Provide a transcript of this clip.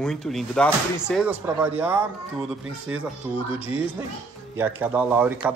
Muito lindo. Das princesas, pra variar, tudo princesa, tudo Disney. E aqui a da Laura e cada